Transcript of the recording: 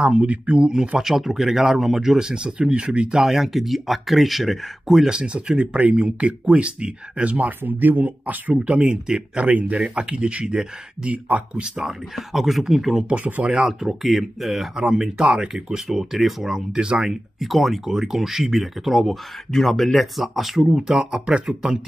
Di più non faccia altro che regalare una maggiore sensazione di solidità e anche di accrescere quella sensazione premium che questi smartphone devono assolutamente rendere a chi decide di acquistarli. A questo punto non posso fare altro che rammentare che questo telefono ha un design iconico, riconoscibile, che trovo di una bellezza assoluta. Apprezzo tantissimo.